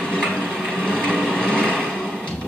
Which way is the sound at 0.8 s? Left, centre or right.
Centre.